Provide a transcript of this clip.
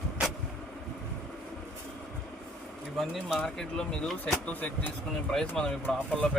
ఇవన్నీ మార్కెట్లో మీరు set to set తీసుకునే ప్రైస్ మనం ఇప్పుడు ఆఫర్లో.